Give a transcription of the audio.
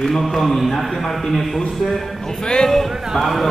Seguimos con Ignacio Martínez Fuster, Pablo.